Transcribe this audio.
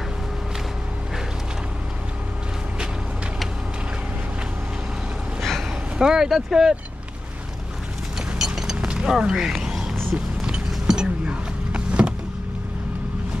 All right, that's good. All right, let's see. There we go.